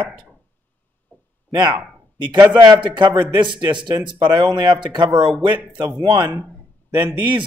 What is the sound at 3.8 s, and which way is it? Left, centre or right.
Speech, right.